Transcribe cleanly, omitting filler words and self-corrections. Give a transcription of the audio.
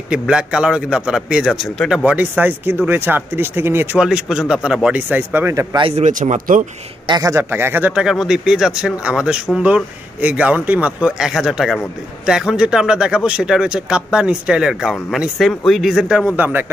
একটি ব্ল্যাক কালারও কিন্তু আপনারা পেয়ে যাচ্ছেন। তো এটা বডি সাইজ কিন্তু রয়েছে 38 থেকে নিয়ে 44 পর্যন্ত আপনারা বডি সাইজ পাবেন। এটা প্রাইস রয়েছে মাত্র 1000 টাকা। 1000 টাকার মধ্যেই পেয়ে যাচ্ছেন আমাদের সুন্দর এই গাউনটি মাত্র 1000 টাকার মধ্যে। তো এখন যেটা আমরা দেখাবো সেটা রয়েছে কাপ্তান স্টাইলের গাউন, মানে সেম ওই ডিজাইনটার মধ্যে আমরা একটা